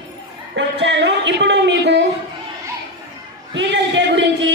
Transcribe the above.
వచ్చాను. ఇప్పుడు మీకు టీచర్స్ డే గురించి.